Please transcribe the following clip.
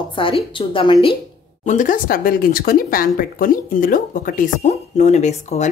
ఒకసారి చూద్దామండి. ముందుగా స్టవ్ వెలిగించుకొని ప్యాన్ పెట్టుకొని ఇందులో 1 టీ స్పూన్ నూనె వేసుకోవాలి.